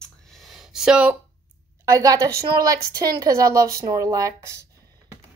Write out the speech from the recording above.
So, I got the Snorlax tin because I love Snorlax.